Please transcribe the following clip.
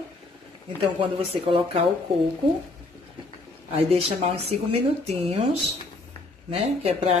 Então, quando você colocar o coco, aí deixa mais uns 5 minutinhos, né? Que é pra